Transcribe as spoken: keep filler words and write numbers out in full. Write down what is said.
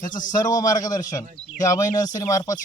त्याचं सर्व मार्गदर्शन हे अभय नर्सरी मार्फत.